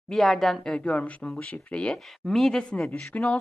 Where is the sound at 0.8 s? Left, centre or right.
Left.